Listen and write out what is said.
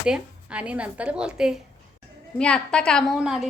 ते आणि नंतर बोलते. मी आत्ता कामावून आली.